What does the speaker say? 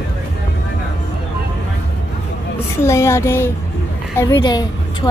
It's lay all day, every day.